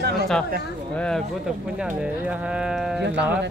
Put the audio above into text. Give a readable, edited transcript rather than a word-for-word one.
Kuv tus poj nyaj ces yog los.